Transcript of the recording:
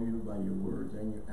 You by your words and your